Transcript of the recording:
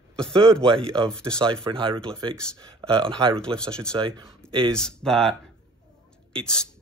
The third way of deciphering hieroglyphics, on hieroglyphs I should say, is that it's